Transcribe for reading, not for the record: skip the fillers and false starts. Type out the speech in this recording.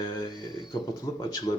Kapatılıp açılabiliyor.